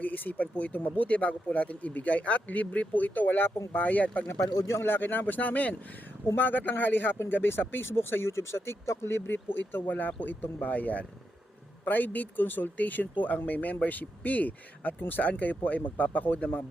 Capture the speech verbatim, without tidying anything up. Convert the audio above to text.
Pag-iisipan po itong mabuti bago po natin ibigay at libre po ito, wala pong bayad. Pag napanood nyo ang lucky numbers namin, umaga, tanghali, hapon, gabi, sa Facebook, sa YouTube, sa TikTok, libre po ito, wala po itong bayad. Private consultation po ang may membership fee at kung saan kayo po ay magpapakode ng mga